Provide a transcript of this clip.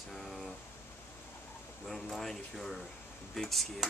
So bottom line, if you're a big skater.